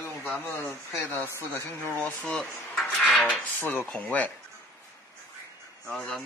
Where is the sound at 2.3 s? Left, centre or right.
Centre.